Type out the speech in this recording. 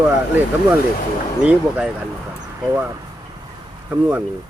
ว่าเลขคำนวณเลขสูตรหนี้บ่ไกลกันครับ เพราะว่า คำนวณนี่